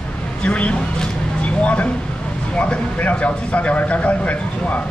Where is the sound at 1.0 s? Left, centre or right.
Left.